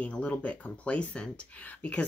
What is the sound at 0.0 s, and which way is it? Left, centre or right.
Speech, left.